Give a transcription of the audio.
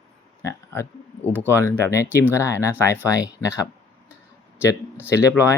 นะเอาอุปกรณ์แบบนี้จิ้มก็ได้นะสายไฟนะครับ เสร็จเรียบร้อย